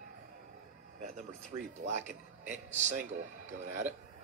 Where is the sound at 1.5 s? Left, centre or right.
Centre.